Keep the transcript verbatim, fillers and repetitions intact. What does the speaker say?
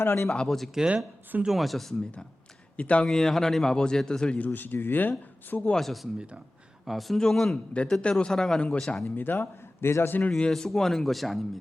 하나님 아버지께 순종하셨습니다. 이 땅 위에 하나님 아버지의 뜻을 이루시기 위해 수고하셨습니다. 아, 순종은 내 뜻대로 살아가는 것이 아닙니다. 내 자신을 위해 수고하는 것이 아닙니다.